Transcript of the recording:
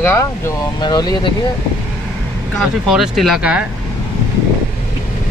जो मेहरौली है, देखिए काफ़ी फॉरेस्ट इलाका है।